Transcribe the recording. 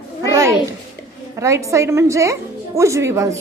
Right. Right side म्हणजे उजवी बाजू.